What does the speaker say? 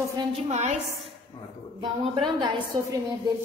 Sofrendo demais. Vamos abrandar esse sofrimento dele.